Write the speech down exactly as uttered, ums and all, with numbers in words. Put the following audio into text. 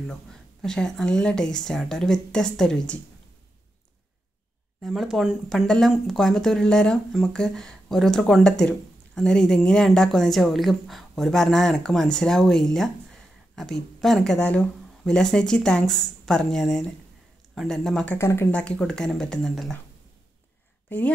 പക്ഷേ നല്ല ടേസ്റ്റാണ് കേട്ടോ, ഒരു വ്യത്യസ്ത രുചി. നമ്മൾ പണ്ടെല്ലാം കോയമ്പത്തൂരുള്ളേരം നമുക്ക് ഓരോരുത്തർ കൊണ്ടുത്തരും. അന്നേരം ഇതെങ്ങനെയാണ് ഉണ്ടാക്കുകയെന്ന് വെച്ചാൽ ഓർക്ക് ഓര് പറഞ്ഞാൽ എനിക്ക് മനസ്സിലാവുകയില്ല. അപ്പോൾ ഇപ്പം എനിക്കേതായാലും വിലാസിനി ചേച്ചി thanks പറഞ്ഞു തന്നേന്. അതുകൊണ്ട് എന്റെ മക്കൾക്ക് എനിക്ക് ഉണ്ടാക്കി കൊടുക്കാനും പറ്റുന്നുണ്ടല്ലോ. അപ്പം ഇനി.